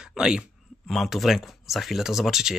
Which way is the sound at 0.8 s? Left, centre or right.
Centre.